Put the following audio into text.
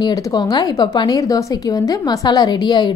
எடுத்துக்கோங்க. இப்போ பன்னீர் தோசைக்கு வந்து மசாலா ரெடி ஆகிடும்.